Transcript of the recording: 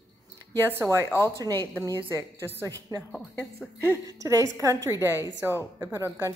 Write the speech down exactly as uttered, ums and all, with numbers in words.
Yeah, so I alternate the music, just so you know. It's today's country day, so I put on country.